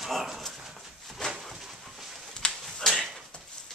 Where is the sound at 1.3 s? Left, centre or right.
Centre.